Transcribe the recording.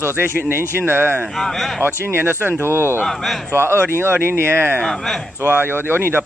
守这群年轻人，哦，青年的圣徒，主啊，2020年，主啊，有你的。